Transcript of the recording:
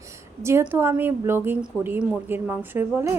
যেহেতু আমি ব্লগিং করি, মুরগির মাংসই বলে।